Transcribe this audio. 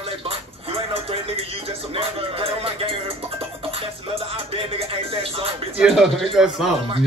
You ain't no threat, nigga, you just a never. Play on my game, that's another out there, nigga, ain't that song, bitch. Yeah, ain't that song.